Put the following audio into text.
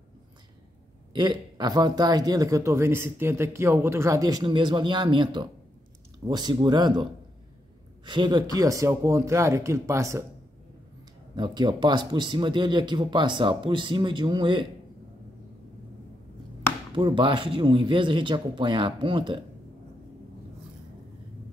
E a vantagem dele é que eu tô vendo esse tento aqui, ó, o outro eu já deixo no mesmo alinhamento, ó. Vou segurando, ó. Chega aqui, ó, se é ao contrário, aqui ele passa. Aqui, ó, passo por cima dele e aqui vou passar, ó, por cima de um e por baixo de um. Em vez da gente acompanhar a ponta,